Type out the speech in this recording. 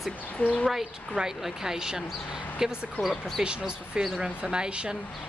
It's a great, great location. Give us a call at Professionals for further information.